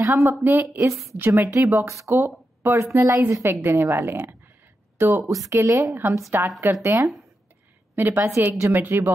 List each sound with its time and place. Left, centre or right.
0.0 s speech: right
0.4 s a woman's voice: right
1.4 s speech: right
2.1 s a sound: right
2.7 s a woman's voice: right
3.6 s a woman's voice: right
5.4 s a woman's voice: right
6.3 s a woman's voice: right
6.7 s speech: right
7.9 s a woman's voice: right